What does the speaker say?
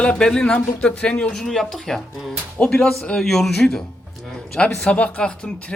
Berlin Hamburg'da tren yolculuğu yaptık ya. O biraz yorucuydu. Abi sabah kalktım, tren.